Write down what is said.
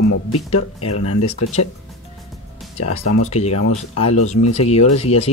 Como Víctor Hernández Crochet. Ya estamos que llegamos a los 1000 seguidores y así.